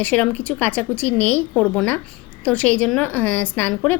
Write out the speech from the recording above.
সেরকম কিছু কাচাকুচি নেই, করব না। তো সেই জন্য স্নান করে।